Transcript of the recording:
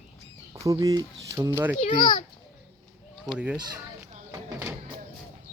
খুবই সুন্দর একটি পরিবেশ।